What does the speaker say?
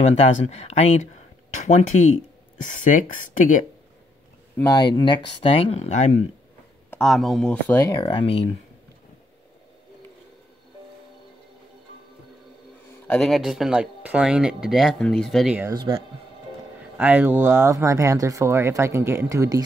1,000. I need 26 to get my next thing. I'm almost there. I mean, I think I've just been like playing it to death in these videos, but I love my Panzer IV. If I can get into a